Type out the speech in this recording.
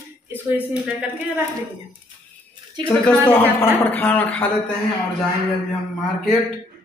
इसको इसी में पैक करके रख देंगे। ठीक है चलो दोस्तों, हम फटाफट खाना खा लेते हैं और जाएंगे अभी हम मार्केट।